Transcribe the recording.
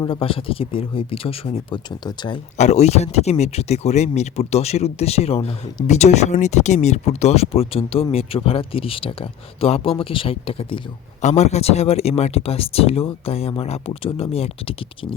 আমরা বাসা থেকে বের হয়ে বিজয় সরণি পর্যন্ত যাই, আর ওইখান থেকে মেট্রোতে করে মিরপুর 10-এর উদ্দেশ্যে রওনা হই। বিজয় সরণি থেকে মিরপুর 10 পর্যন্ত মেট্রো ভাড়া 30 টাকা। তো আপু আমাকে 60 টাকা দিল। আমার কাছে আবার এমআরটি পাস ছিল, তাই আমার আপুর জন্য আমি একটা টিকিট কিনি।